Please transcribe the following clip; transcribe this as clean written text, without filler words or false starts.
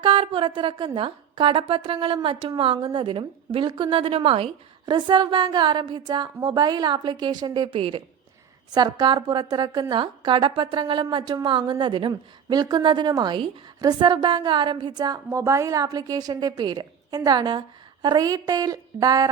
സർക്കാർ പുറത്തിറക്കുന്ന കടപ്പത്രങ്ങളും മറ്റും വാങ്ങുന്നതിനും വിൽക്കുന്നതിനുമായി റിസർവ് ബാങ്ക് ആരംഭിച്ച മൊബൈൽ ആപ്ലിക്കേഷന്റെ പേര്? സർക്കാർ പുറത്തിറക്കുന്ന കടപ്പത്രങ്ങളും മറ്റും വാങ്ങുന്നതിനും വിൽക്കുന്നതിനുമായി റിസർവ് ബാങ്ക് ആരംഭിച്ച മൊബൈൽ ആപ്ലിക്കേഷന്റെ പേര് എന്താണ്? റീറ്റെയിൽ.